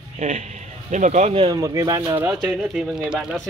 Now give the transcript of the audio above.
Nếu mà có một người bạn nào đó chơi nữa thì một người bạn đó sẽ.